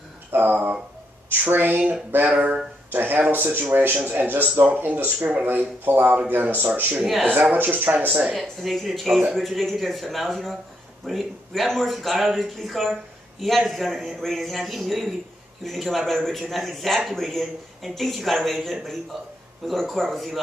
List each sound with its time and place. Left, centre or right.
0.3 s speech: right
2.9 s speech: right
8.4 s speech: centre